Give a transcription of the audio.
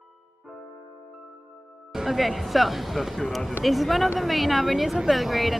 Okay, so this is one of the main avenues of Belgrade.